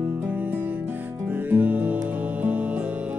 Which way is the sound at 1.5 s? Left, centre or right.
Right.